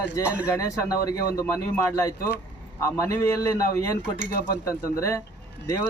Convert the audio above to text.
JN Ganesh ಅಣ್ಣವರಿಗೆ ಒಂದು ಮನವಿ ಮಾಡಲಾಯಿತು. ಆ ಮನವಿಯಲ್ಲಿ ನಾವು ಏನು ಕೊಟ್ಟಿದ್ದೀವಪ್ಪ ಅಂತಂತಂದರೆ, ದೇವ.